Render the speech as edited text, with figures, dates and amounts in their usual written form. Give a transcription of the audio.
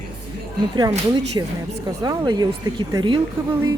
Ну, прям величезна, я б сказала. Є ось такі тарілки великі.